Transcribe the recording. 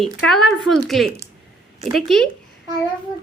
Colourful clay. এটা কি?